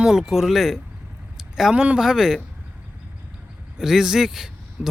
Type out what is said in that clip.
আমল করলে এমনভাবে রিজিক।